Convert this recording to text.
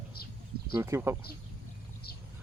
ดูคลิปครับ